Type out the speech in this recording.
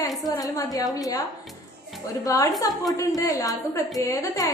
Thanks പറഞ്ഞാലും മതിയാവില്ല. ഒരുപാട് സപ്പോർട്ട് ഉണ്ട്. എല്ലാവർക്കും പ്രത്യേക.